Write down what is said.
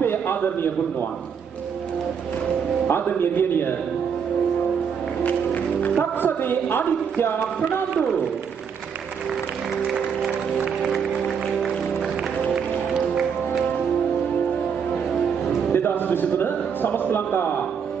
අපේ ආදරණීය ගුරුනුවන්, ආදරණීය දියණිය තත්සති ආදිත්‍ය ප්‍රනාන්දු. 2023 සමස්ත ලංකා.